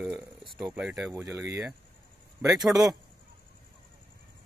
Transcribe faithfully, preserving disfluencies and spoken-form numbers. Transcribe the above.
Stop light है वो जल गई है। ब्रेक छोड़ दो।